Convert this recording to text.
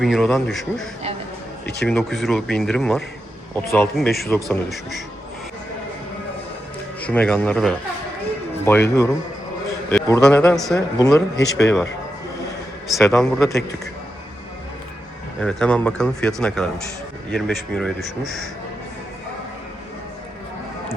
Euro'dan düşmüş. Evet. 2900 euroluk bir indirim var. 36.590'a düşmüş. Şu Megane'lara da bayılıyorum. Burada nedense bunların hatchback'i var. Sedan burada tek tük. Evet, hemen bakalım fiyatı ne kadarmış. 25.000 euroya düşmüş.